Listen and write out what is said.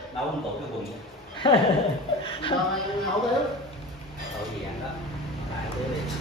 Nấu không tụt cái quần. Hủ tiếu. Tội gì ăn đó. Lại hủ tiếu đi.